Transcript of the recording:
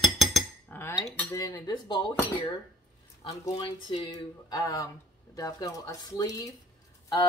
All right, and then in this bowl here, I'm going to, I've got a sleeve.